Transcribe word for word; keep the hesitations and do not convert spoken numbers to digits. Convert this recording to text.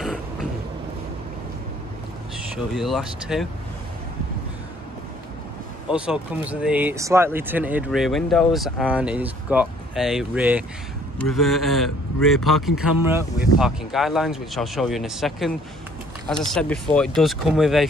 Show you the last two. Also comes with the slightly tinted rear windows, and it's got a rear revert, uh, rear parking camera with parking guidelines, which I'll show you in a second. As I said before, it does come with a